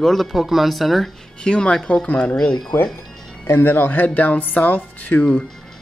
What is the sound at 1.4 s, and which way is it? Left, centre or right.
Speech, centre.